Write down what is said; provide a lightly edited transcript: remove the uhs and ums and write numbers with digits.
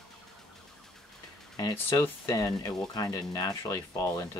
And it's so thin, it will kind of naturally fall into